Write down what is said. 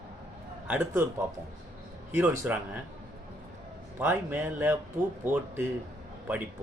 அடுத்து ஒரு பார்ப்போம். ஹீரோயின் சொல்கிறாங்க, பாய் மேலே பூ போட்டு படி.